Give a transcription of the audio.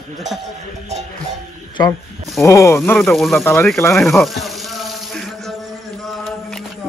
Chol. Oh, norok da ulta talari kwlangnai rok.